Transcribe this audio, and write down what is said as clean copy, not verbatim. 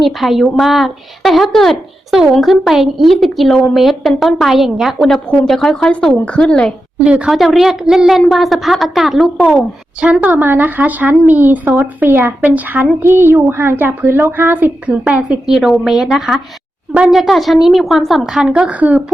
มีพายุมาก แต่ถ้าเกิดสูงขึ้นไป 20 กิโลเมตร เป็นต้นไปอย่างเงี้ย อุณหภูมิจะค่อยๆ สูงขึ้นเลย หรือเขาจะเรียกเล่นๆว่าสภาพอากาศลูกโป่ง ชั้นต่อมานะคะ ชั้นมีโซสเฟียร์เป็นชั้นที่อยู่ห่างจากพื้นโลก 50-80 กิโลเมตรนะคะ บรรยากาศชั้นนี้มีความสำคัญก็คือ